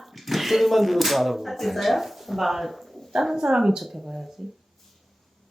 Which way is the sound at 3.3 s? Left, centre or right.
Centre.